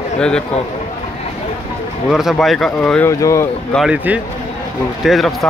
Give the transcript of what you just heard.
ये देखो उधर से बाइक जो गाड़ी थी वो तेज रफ्तार।